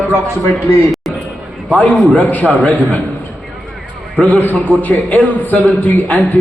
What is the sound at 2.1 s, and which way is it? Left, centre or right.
Speech, left.